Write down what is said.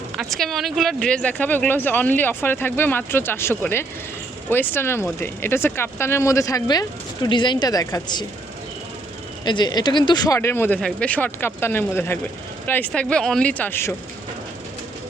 আজকে আমি অনেকগুলো ড্রেস দেখাবো, এগুলো হচ্ছে অনলি অফারে থাকবে মাত্র 400 করে, ওয়েস্টার্নের মধ্যে। এটা হচ্ছে কাপ্তানের মধ্যে থাকবে। একটু ডিজাইনটা দেখাচ্ছি। এই যে এটা কিন্তু শর্টের মধ্যে থাকবে, শর্ট কাপ্তানের মধ্যে থাকবে। প্রাইস থাকবে অনলি 400।